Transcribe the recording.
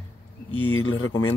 Y les recomiendo.